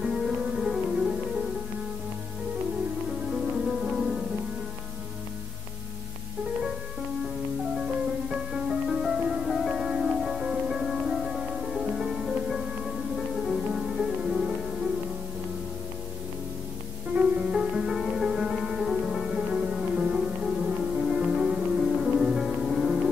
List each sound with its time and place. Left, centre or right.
0.0 s music: centre
0.4 s music: right
1.0 s music: centre
3.1 s music: centre
8.5 s music: centre
17.1 s music: right
17.5 s music: centre
19.3 s music: centre